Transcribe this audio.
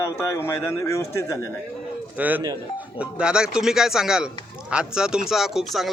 होता, ह्यो मैदान व्यवस्थित झालेलं आहे. तर दादा, तुम्ही काय सांगाल? आजचा तुमचा खूप चांगला.